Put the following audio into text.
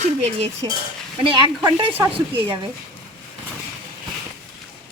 বেরিয়েছে, মানে 1 ঘন্টায় সব শুকিয়ে যাবে।